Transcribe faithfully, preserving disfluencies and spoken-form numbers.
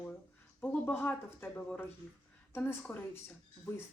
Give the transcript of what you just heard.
Було багато в тебе ворогів, та не скорився, вистояв.